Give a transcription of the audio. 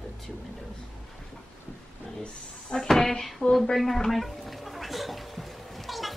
The two windows. Nice. Okay, we'll bring our mic.